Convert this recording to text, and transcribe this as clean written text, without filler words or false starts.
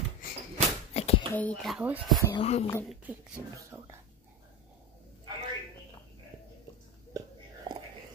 Okay, that was fail. I'm gonna drink some soda.